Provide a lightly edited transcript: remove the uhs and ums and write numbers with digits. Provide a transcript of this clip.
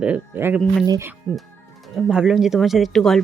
মানে ভাবলাম যে তোমার সাথে একটু গল্প।